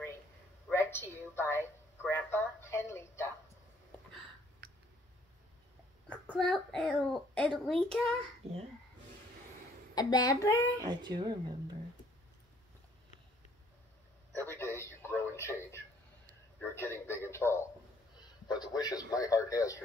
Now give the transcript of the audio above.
Read to you by Grandpa and Lita. Grandpa and Lita? Yeah. Remember? I do remember. Every day you grow and change. You're getting big and tall. But the wishes my heart has for